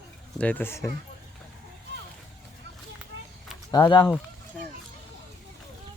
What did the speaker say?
যাইতেছে। দাদা।